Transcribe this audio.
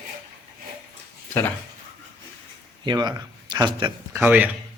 चला, हे बघा, हसतात, खाऊया.